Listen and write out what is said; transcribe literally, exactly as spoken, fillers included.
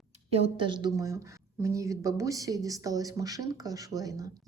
Я от теж думаю, мені від бабусі дісталась машинка швейна.